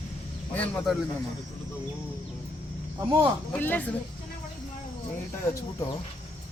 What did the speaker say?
ಏನ್ ಮಾತಾಡ್ಲಿ ನಾನು? ಅಮ್ಮೋ, ನೀಟಾಗಿ ಹಚ್ಬಿಟ್ಟು.